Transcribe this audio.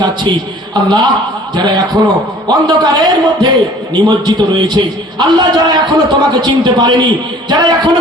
যাচ্ছি। আল্লাহ, যারা এখনো অন্ধকারের মধ্যে নিমজ্জিত রয়েছে, আল্লাহ, যারা এখনো তোমাকে চিনতে পারেনি, যারা এখনো